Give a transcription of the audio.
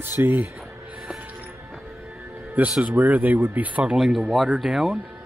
See, this is where they would be funneling the water down.